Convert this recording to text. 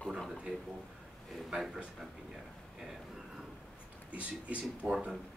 Put on the table by President Piñera. It's important.